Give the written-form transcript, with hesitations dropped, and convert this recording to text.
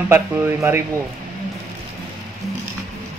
45.000.